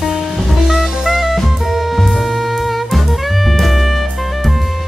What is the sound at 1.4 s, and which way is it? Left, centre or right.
Drum kit, centre.